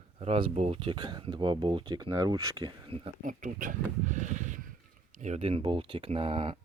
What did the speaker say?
Раз болтик, два болтик на ручки, отут. І один болтик на.